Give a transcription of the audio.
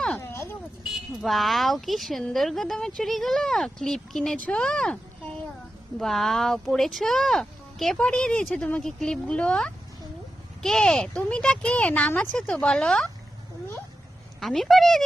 Wow, কি সুন্দর গো তোমার চুড়িগুলো। ক্লিপ কিনেছো? ওয়াও, পরেছো? কে পরিয়ে দিয়েছে তোমাকে ক্লিপগুলো? কে? তুমিটা কে? নাম আছে তো, বলো। আমি পরিয়ে।